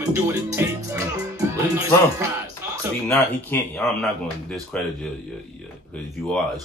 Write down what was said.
Do what it takes. Where he from? He not. He can't. I'm not going to discredit your. Because if you are, it's